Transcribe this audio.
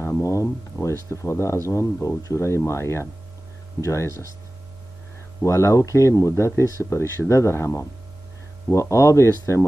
حمام و استفاده از آن به اجوره معین جایز است، ولو که مدت سپری شده در حمام و آب استعمال.